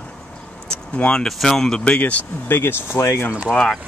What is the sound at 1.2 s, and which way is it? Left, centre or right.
Speech, centre.